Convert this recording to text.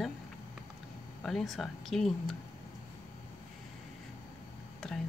Olhem só, que lindo. Atrás.